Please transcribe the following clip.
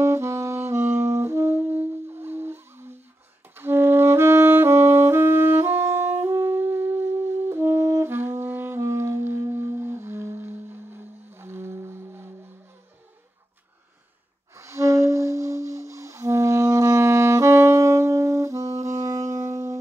(no speech)